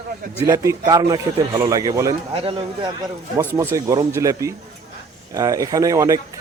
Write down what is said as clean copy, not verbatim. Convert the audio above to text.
জিলাপি কার না খেতে ভালো লাগে বলেন? মচমচে গরম জিলাপি। এখানে অনেক।